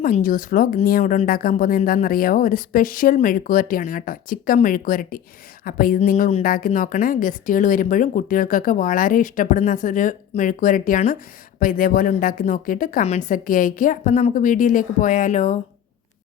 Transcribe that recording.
Manju's vlog. ഇനി അവിടെ ഉണ്ടാക്കാൻ പോകുന്നത് എന്താണെന്നറിയാമോ? ഒരു സ്പെഷ്യൽ മെഴുക്കുവരട്ടിയാണ് കേട്ടോ, ചിക്കൻ മെഴുക്കുവരട്ടി. അപ്പോൾ ഇത് നിങ്ങൾ ഉണ്ടാക്കി നോക്കണേ. ഗസ്റ്റുകൾ വരുമ്പോഴും കുട്ടികൾക്കൊക്കെ വളരെ ഇഷ്ടപ്പെടുന്ന ഒരു മെഴുക്കുവരട്ടിയാണ്. അപ്പോൾ ഇതേപോലെ ഉണ്ടാക്കി നോക്കിയിട്ട് കമൻസൊക്കെ അയക്കുക. അപ്പം നമുക്ക് വീഡിയോയിലേക്ക് പോയാലോ.